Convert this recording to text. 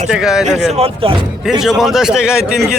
টাকায় দেখেন, 350 টাকায় 3 কেজি।